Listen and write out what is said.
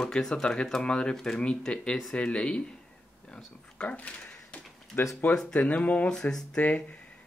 Porque esta tarjeta madre permite SLI. Vamos a enfocar. Después tenemos este.